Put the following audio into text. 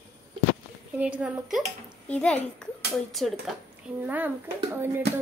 എന്നിട്ട് നമുക്ക് ഇത് അതിലേക്ക് ഒഴിച്ചു കൊടുക്കാം. എന്നാൽ നമുക്ക് എന്നിട്ട്.